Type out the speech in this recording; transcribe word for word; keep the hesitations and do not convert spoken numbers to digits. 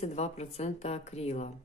два процента акрила.